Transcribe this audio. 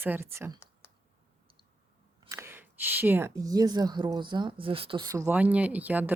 Серця. Ще є загроза застосування ядерної.